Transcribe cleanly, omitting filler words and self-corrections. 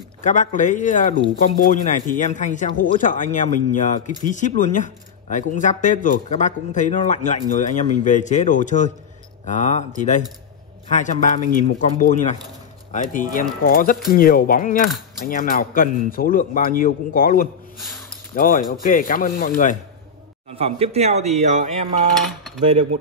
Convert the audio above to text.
Các bác lấy đủ combo như này thì em Thanh sẽ hỗ trợ anh em mình cái phí ship luôn nhá. Đấy, cũng giáp Tết rồi, các bác cũng thấy nó lạnh lạnh rồi, anh em mình về chế đồ chơi. Đó, thì đây 230.000 một combo như này. Đấy, thì em có rất nhiều bóng nhá. Anh em nào cần số lượng bao nhiêu cũng có luôn. Rồi, ok, cảm ơn mọi người. Sản phẩm tiếp theo thì em về được một.